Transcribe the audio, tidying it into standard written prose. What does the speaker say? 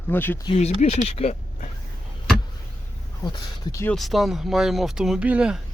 Значить, USB-шечка. От такий от стан маємо автомобіля.